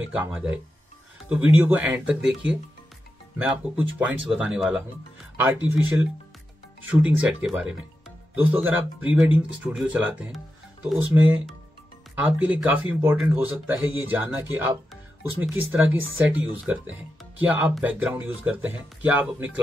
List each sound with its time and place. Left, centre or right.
0.1 s speech: centre
15.7 s speech: centre